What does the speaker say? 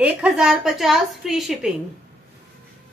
1050 free shipping.